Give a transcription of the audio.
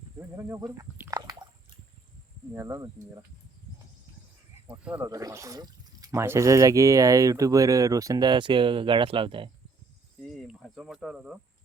नेला ना ती मेला. मोठा झाला होता रे मासा हे. माशाच्या जागी आहे युट्यूबवर रोशनदास गाडाच लावताय. ती मासो मोठा झाला तो.